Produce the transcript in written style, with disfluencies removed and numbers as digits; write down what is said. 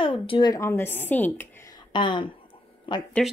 Do it on the sink. Like there's